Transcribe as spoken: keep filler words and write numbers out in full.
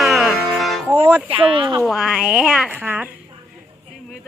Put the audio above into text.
โคตรสวยอะครับ